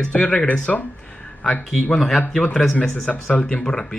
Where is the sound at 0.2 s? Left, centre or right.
Left.